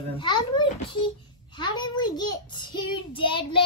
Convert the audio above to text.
How did we get two dead men?